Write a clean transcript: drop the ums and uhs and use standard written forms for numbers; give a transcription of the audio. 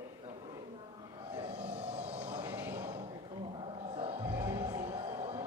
Pretty cool, huh?